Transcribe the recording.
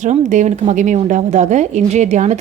தேவனுக்கு மகிமை உண்டாவதாக. இன்றைய தியானத்துக்கு.